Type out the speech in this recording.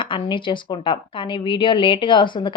అన్నీ చేసుకుంటాం. కానీ వీడియో లేటుగా వస్తుంది.